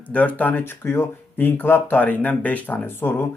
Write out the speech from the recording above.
4 tane çıkıyor. İnkılap tarihinden 5 tane soru.